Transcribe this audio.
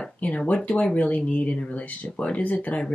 What do I really need in a relationship? What is it that I